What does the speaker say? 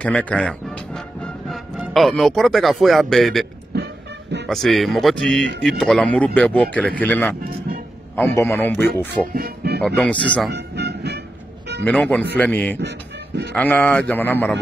Kɛnɛ kan yan. Ɔ, mais o kɔrɔ tɛ k'a fɔ y'a bɛɛ ye dɛ, parce que mɔgɔ t'i i tɔgɔlamuru bɛɛ bɔ kɛlɛ kelen na. Anw bamananw bɛ o fɔ. Ɔ, donc sisan minɛnw kɔni filɛ nin ye, an ka jamana mara.